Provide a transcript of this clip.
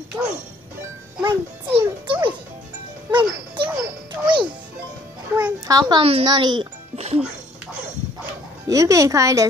3. 1, 2, 3. 1, 2, 3. 1. How come none of you? You can kind of